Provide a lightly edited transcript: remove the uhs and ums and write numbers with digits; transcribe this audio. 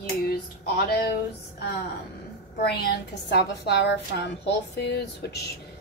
Used Otto's brand cassava flour from Whole Foods, which